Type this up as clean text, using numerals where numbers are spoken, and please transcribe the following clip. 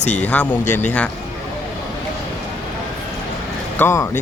4-5 โมงเย็นนี้ฮะ ก็นี่